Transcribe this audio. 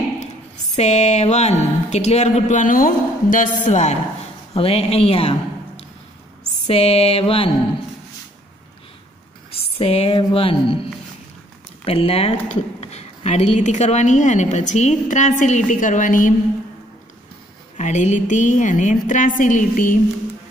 7. કેટલી વાર ઘૂંટવાનું? 10 વાર. હવે અહીંયા 7 7. પહેલાં આડી લીટી કરવાની અને પછી ત્રાંસી લીટી કરવાની. આડી લીટી અને ત્રાંસી લીટી.